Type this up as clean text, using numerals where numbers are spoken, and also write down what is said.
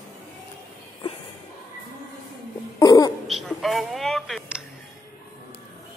А вот и.